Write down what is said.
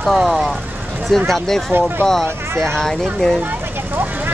ก็ ซึ่งทำด้วยโฟมก็เสียหายนิดนึง